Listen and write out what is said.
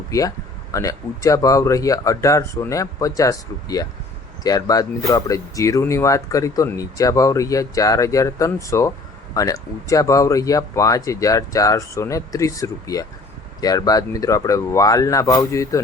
રૂપિયા અને ઊંચા ભાવ રહ્યા 1850 રૂપિયા. ત્યારબાદ મિત્રો, આપણે જીરુની વાત કરી તો નીચા ભાવ રહ્યા 4300 અને ઊંચા ભાવ રહ્યા 5430 રૂપિયા. ત્યારબાદ મિત્રો, આપણે વાલના ભાવ જોઈએ તો.